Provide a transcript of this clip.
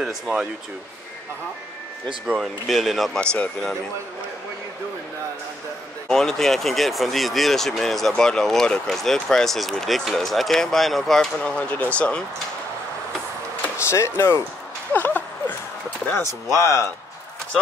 A small YouTube. It's growing, building up myself, you know what I mean? What are you doing on the The only thing I can get from these dealership, man, is a bottle of water, because their price is ridiculous. I can't buy no car for no 100 and something. Shit, no. That's wild.